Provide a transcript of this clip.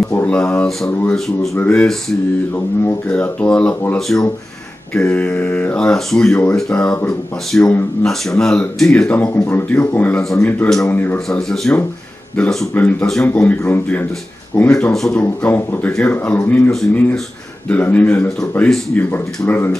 Por la salud de sus bebés y lo mismo que a toda la población que haga suyo esta preocupación nacional. Sí, estamos comprometidos con el lanzamiento de la universalización de la suplementación con micronutrientes. Con esto nosotros buscamos proteger a los niños y niñas de la anemia de nuestro país y en particular de nuestro